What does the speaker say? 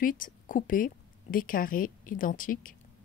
Ensuite, coupez des carrés identiques.